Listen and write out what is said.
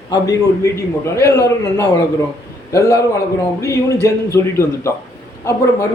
அப்படின்னு ஒரு மீட்டிங் போட்டாங்க. எல்லோரும் நல்லா வளர்க்குறோம், எல்லாரும் வளர்க்குறோம் அப்படின்னு இவனும் சேர்ந்துன்னு சொல்லிட்டு வந்துட்டான். அப்புறம்.